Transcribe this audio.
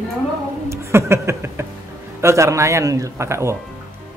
Oh, karena nyan pakat woe.